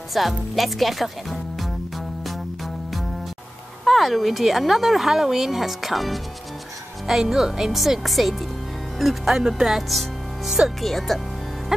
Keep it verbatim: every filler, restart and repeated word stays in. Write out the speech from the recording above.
So let's get cooking. Ah, Luigi, another Halloween has come. I know, I'm so excited. Look, I'm a bat. So cute. I'm